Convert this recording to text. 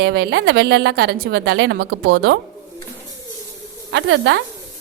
தேவையில்லை. இந்த வெள்ளெல்லாம் கரைஞ்சி வந்தாலே நமக்கு போதும். அடுத்தது தான்.